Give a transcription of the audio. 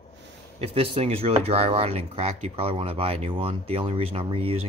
If this thing is really dry rotted and cracked, you probably want to buy a new one. The only reason I'm reusing